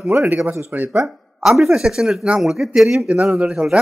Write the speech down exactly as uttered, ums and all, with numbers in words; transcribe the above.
மூலம் ரெண்டு capacitor use பண்ணியிருப்பேன். ஆம்பிளிஃபையர் செக்ஷன் எடுத்துனா உங்களுக்கு தெரியும், இருந்தாலும் வந்து சொல்கிறேன்.